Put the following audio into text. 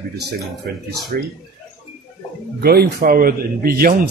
Be the same in 23. Going forward and beyond.